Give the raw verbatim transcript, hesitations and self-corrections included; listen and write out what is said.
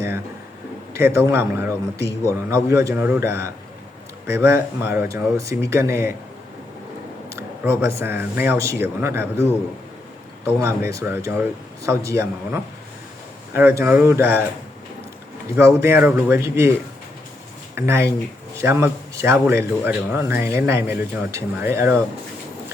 ထည့်သုံးလာမလားတော့မသိဘူးပေါ့နော်။နောက်ပြီးတော့ကျွန်တော်တို့ဒါဘယ်ဘက်မှာတော့ကျွန်တော်တို့စီမီကတ်နဲ့ရောဘတ်ဆန်နှစ်ယောက်ရှိတယ်ပေါ့နော်။ဒါဘယ်သူ့ကိုသုံးလာမလဲဆိုတာတော့ကျွန်တော်တို့စောင့်ကြည့်ရမှာပေါ့နော်။အဲ့တော့ကျွန်တော်တို့ဒါလီဗာပူးတင်းကတော့ဘယ်လိုပဲဖြစ်ဖြစ်အနိုင်ရမရဖို့လည်းလိုအပ်တယ်ပေါ့နော်။နိုင်လည်းနိုင်မယ်လို့ကျွန်တော်ထင်ပါတယ်။အဲ့တော့